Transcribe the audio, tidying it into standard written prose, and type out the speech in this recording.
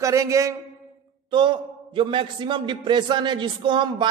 करेंगे तो जो मैक्सिमम डिप्रेशन है जिसको हम